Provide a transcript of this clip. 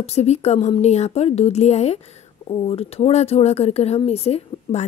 से भी कम हमने यहाँ पर दूध लिया है और थोड़ा थोड़ा कर कर हम इसे बांध।